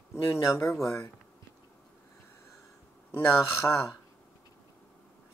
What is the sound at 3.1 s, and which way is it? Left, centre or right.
Speech, left.